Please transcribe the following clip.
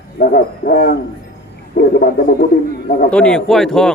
นะครับทาง เทศบาลตำบลพุดินนะครับ ตัวนี้ควายทอง